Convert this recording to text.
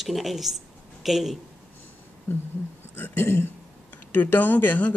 Gana elis geli. Dudogehv.